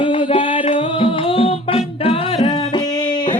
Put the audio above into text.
தரும் பண்டாரமே.